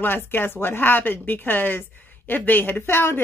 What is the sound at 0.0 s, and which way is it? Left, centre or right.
A woman's voice, left.